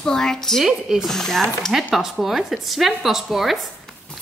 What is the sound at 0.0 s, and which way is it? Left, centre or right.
A woman's voice, centre.